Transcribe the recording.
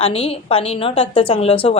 आणि पाणी न टाकता चांगलं असं.